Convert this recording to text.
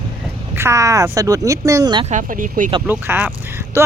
ค่ะสะดุดนิดนึงนะคะ พอดีคุยกับลูกค้าตัว